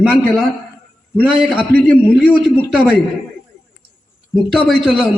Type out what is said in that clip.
निर्माण केला. पुन्हा एक आपली जी मुलगी होती मुक्ताबाई, मुक्ताबाईचं.